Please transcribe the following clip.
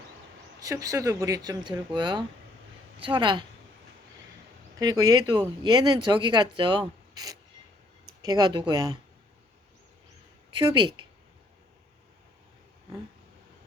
춥수도 물이 좀 들고요. 철화. 그리고 얘는 저기 같죠. 걔가 누구야? 큐빅. 응?